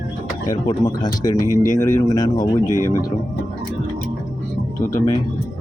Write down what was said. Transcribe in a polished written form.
એરપોર્ટમાં ખાસ કરીને હિન્દી અંગ્રેજીનું જ્ઞાન હોવું જ જોઈએ મિત્રો. તો તમે.